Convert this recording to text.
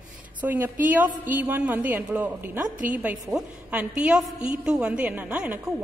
So இங்கே P of E1 வந்து எவ்வளோ அப்படின்னா 3/4 and P of E2 வந்து என்னன்னா எனக்கு.